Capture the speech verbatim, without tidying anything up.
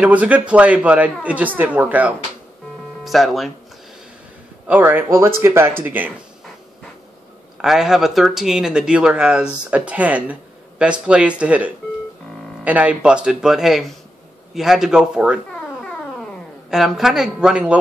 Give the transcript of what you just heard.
It was a good play, but I, it just didn't work out, sadly. Alright, well, let's get back to the game. I have a thirteen and the dealer has a ten. Best play is to hit it. And I busted, but hey, you had to go for it. And I'm kinda running low.